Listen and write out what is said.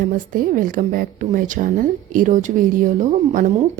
నమస్తే, welcome back to my channel. ఈరోజు వీడియోలో మనము